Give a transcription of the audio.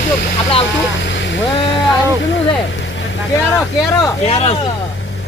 આપણે આવતું. ઓવે, આનું પેલું છે. કેરો કેરો. કેરો છે.